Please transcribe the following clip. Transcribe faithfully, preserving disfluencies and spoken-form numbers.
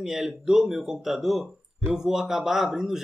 L do meu computador, eu vou acabar abrindo.